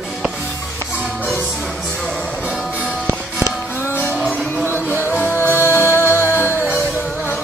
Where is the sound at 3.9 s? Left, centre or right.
Left.